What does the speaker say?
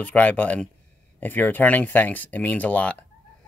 Subscribe button. If you're returning, thanks. It means a lot.